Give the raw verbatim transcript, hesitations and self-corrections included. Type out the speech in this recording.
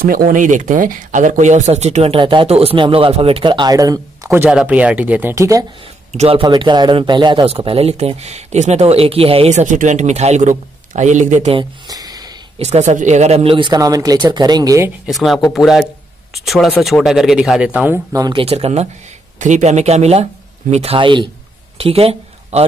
इसमें ओ नहीं देखते हैं, अगर कोई और सब्स्टिट्यूएंट रहता है तो उसमें हम लोग अल्फाबेटिकल आर्डर को ज्यादा प्रायोरिटी देते हैं, ठीक है। जो अल्फाबेटिकल आर्डर में पहले आता है उसको पहले लिखते हैं। तो इसमें तो एक ही है ये substituent methyl group, आइए लिख देते हैं इसका सब। अगर हम लोग इसका नॉमेनक्लेचर करेंगे, इसको मैं आपको पूरा थोड़ा सा छोटा करके दिखा देता हूं नॉमेनक्लेचर करना। थ्री पे हमें क्या मिला, मिथाइल, ठीक है। और।